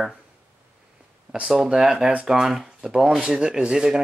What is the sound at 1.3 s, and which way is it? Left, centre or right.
Speech, centre.